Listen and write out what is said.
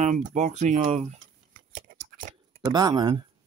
Unboxing of the Batman.